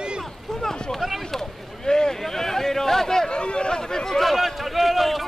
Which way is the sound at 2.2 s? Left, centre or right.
Centre.